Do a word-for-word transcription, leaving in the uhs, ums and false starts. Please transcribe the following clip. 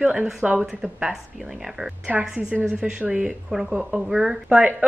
Feel in the flow, it's like the best feeling ever. Tax season is officially quote unquote over, but